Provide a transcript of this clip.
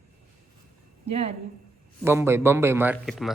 જા. બંબઈ માર્કેટમાં.